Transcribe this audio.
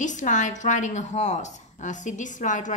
Dislike riding a horse. She disliked.